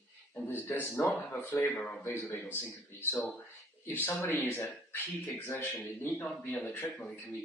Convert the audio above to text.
And this does not have a flavor of vasovagal syncope. So if somebody is at peak exertion, it need not be on the treadmill, it can be